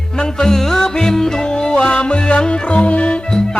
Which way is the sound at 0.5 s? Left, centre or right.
Centre.